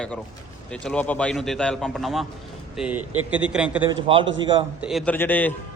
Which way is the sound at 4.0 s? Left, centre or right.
Centre.